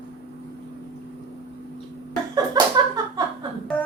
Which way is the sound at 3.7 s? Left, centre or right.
Centre.